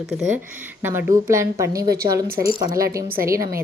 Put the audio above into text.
இருக்குது. நம்ம two plan பண்ணி வச்சாலும் சரி, பண்ணலாட்டியும் சரி, நம்ம.